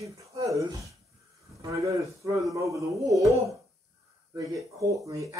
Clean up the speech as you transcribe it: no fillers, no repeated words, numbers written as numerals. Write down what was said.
Too close, when I go to throw them over the wall, they get caught in the